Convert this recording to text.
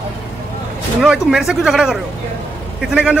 भाई तुम मेरे से क्यों झगड़ा कर रहे हो? इतने गंदे।